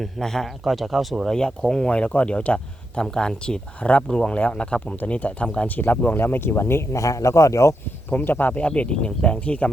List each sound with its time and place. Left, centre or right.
0.0 s speech: centre
1.2 s speech: centre
3.8 s speech: left
5.6 s speech: left
6.9 s speech: left
8.1 s speech: left